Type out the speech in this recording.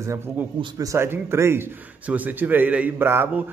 Exemplo, o Goku Super Saiyajin 3. Se você tiver ele aí brabo,